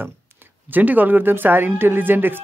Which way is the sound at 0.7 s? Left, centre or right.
Right.